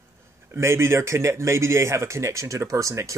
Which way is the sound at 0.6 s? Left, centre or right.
Right.